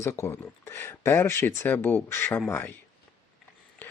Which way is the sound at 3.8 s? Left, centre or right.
Left.